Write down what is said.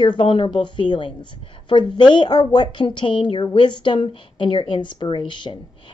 Your vulnerable feelings, for they are what contain your wisdom and your inspiration.